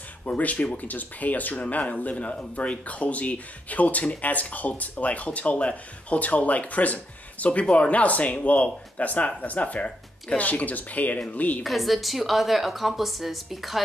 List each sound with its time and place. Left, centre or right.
0.4 s speech: left
11.6 s a woman's voice: centre